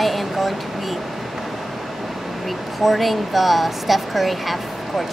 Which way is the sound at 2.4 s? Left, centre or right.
Centre.